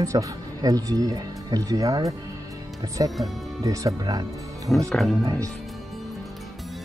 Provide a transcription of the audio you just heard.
Of Elzear II de Sabran, who was canonized.